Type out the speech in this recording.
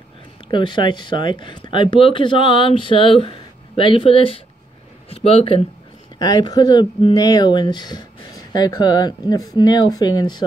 Go side to side. I broke his arm, so ready for this? It's broken. I put a nail in, like a nail thing inside.